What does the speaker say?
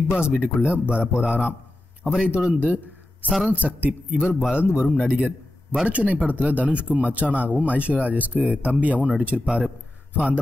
Big pass வீட்டுக்குள்ள வரப்போறாராம். அவரை தொடர்ந்து சரண் சக்தி, இவர் வளர்ந்து வரும் நடிகர். வடசென்னை படத்தில் தனுஷ்க்கு மச்சானாகவும் ஐஸ்வர்யா ராஜேஷ்க்கு தம்பியாகவும் நடிச்சிருப்பாரு. ஸோ அந்த